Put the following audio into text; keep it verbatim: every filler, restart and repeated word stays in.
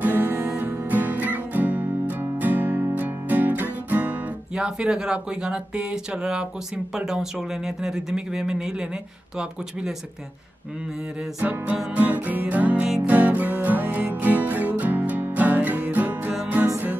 या फिर अगर आप कोई गाना तेज चल रहा है, आपको simple down stroke लेने हैं, इतने रिदमिक वे में नहीं लेने, तो आप कुछ भी ले सकते हैं। मेरे सपनों की रानी कब आएगी तू, आई रुत मस्त।